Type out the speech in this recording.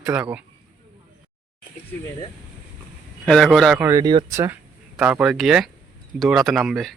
দেখতে থাকো। এই দেখো ওরা এখন রেডি হচ্ছে, তারপরে গিয়ে দৌড়াতে নামবে।